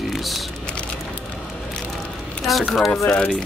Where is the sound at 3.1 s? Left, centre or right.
Left.